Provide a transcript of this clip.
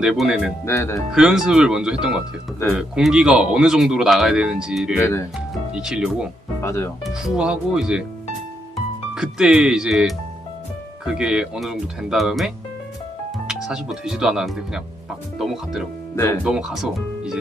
내보내는 네네. 그 연습을 먼저 했던 것 같아요. 그 공기가 어느 정도로 나가야 되는지를 네네. 익히려고 맞아요. 후 하고 이제 그때 이제 그게 어느 정도 된 다음에 사실 뭐 되지도 않았는데 그냥 막 넘어갔더라고요. 네. 넘어가서 이제.